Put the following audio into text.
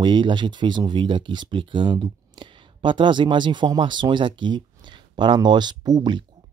Ele, a gente fez um vídeo aqui explicando para trazer mais informações aqui para nós público.